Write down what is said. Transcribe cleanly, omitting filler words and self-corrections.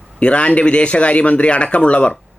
ഇറാന്റെ വിദേശകാര്യമന്ത്രി അടക്കമുള്ളവർ.